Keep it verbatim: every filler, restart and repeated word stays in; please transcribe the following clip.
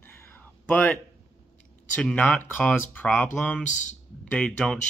But to not cause problems, they don't.